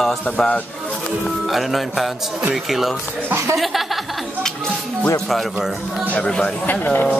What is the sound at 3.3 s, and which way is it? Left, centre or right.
Speech, right.